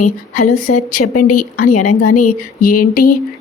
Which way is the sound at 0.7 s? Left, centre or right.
Left.